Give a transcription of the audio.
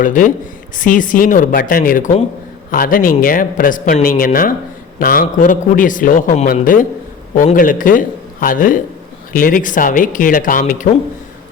பொழுது சிசின்னு ஒரு பட்டன் இருக்கும். அதை நீங்கள் ப்ரெஸ் பண்ணிங்கன்னா நான் கூறக்கூடிய ஸ்லோகம் வந்து உங்களுக்கு அது லிரிக்ஸாகவே கீழே காமிக்கும்.